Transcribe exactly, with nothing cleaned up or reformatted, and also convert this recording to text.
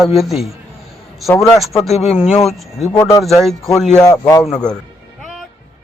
આવી હતી. સૌરાષ્ટ્ર પ્રતિબિંબ ન્યૂઝ, રિપોર્ટર જાહિદ ખોલિયા, ભાવનગર.